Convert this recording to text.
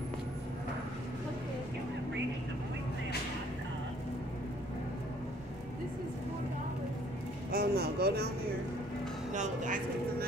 Okay. This is $4. Oh no, go down there. No, the ice cream is